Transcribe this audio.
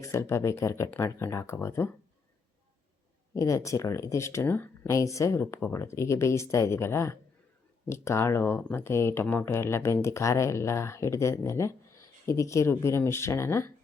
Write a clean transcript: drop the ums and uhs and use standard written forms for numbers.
ಸ್ವಲ್ಪ ಬೇಕಾದ್ರೆ ಕಟ್ ಮಾಡ್ಕೊಂಡು ಹಾಕೋಬೋದು. ಇದು ಹಚ್ಚಿರುಳ್ಳಿ. ಇದಿಷ್ಟನ್ನು ನೈಸಾಗಿ ರುಬ್ಕೊಬಿಡೋದು. ಈಗ ಬೇಯಿಸ್ತಾ ಇದ್ದೀವಲ್ಲ, ಈ ಕಾಳು ಮತ್ತು ಈ ಟೊಮೊಟೊ ಎಲ್ಲ ಬೆಂದು ಖಾರ ಎಲ್ಲ ಹಿಡಿದಾದ್ಮೇಲೆ ಇದಕ್ಕೆ ರುಬ್ಬಿರೋ ಮಿಶ್ರಣನ.